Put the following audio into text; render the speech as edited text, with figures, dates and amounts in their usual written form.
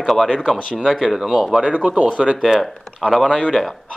か割れるかもしれないけれども、割れることを恐れて洗わないよりは。